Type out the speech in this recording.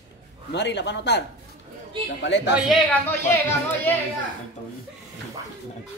Mari, la va a anotar. La paleta. No llega, no llega, no llega.